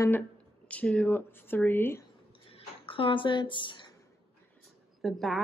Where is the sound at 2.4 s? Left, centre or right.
Centre.